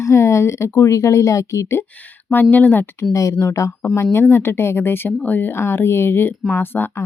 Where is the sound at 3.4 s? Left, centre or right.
Left.